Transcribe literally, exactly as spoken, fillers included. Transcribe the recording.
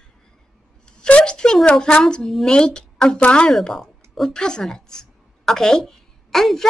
First thing we'll found, make a variable. We'll press on it, okay? And